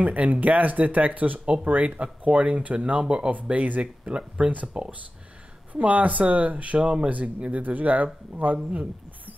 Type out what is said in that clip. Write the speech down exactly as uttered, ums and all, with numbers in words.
And gas detectors operate according to a number of basic principles. Fumaça, chamas e detectores de gás.